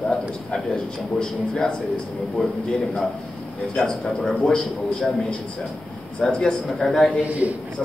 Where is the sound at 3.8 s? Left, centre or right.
Left.